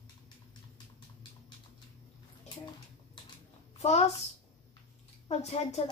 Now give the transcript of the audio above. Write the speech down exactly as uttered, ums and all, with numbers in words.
Okay. First, let's head to the